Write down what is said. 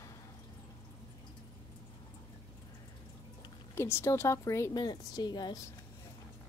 I can still talk for 8 minutes to you guys.